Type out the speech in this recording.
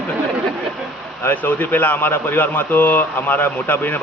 હવે સૌથી પહેલાં અમારા પરિવારમાં તો અમારા મોટા ભાઈને.